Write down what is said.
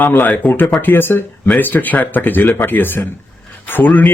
মামলায় কোর্টে পাঠিয়েছে, ম্যাজিস্ট্রেট সাহেব তাকে জেলে পাঠিয়েছেন। ফুল নিয়ে।